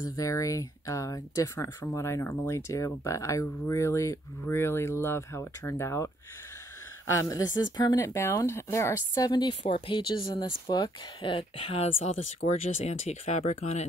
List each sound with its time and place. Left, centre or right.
0.0 s speech: centre
7.2 s speech: centre